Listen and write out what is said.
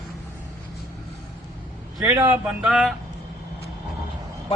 जेह्ड़ा बंदा।